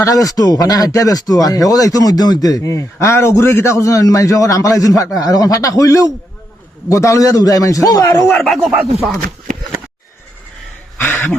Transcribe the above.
ফাটা ব্যস্ত, ফাটা কাটিয়া ব্যস্ত, আর হেও যাইতো মধ্যে মধ্যে। আর ওগুরে কিতা করছইন, মানষে এখন রাম ফালাইছইন ফাটা, আর এখন ফাটা কইলেও গদা লইয়া দৌড়ায় মানষে। ও আর, ও আর, বাগো, বাগো, বাগো।